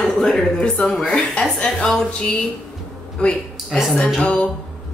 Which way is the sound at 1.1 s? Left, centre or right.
Centre.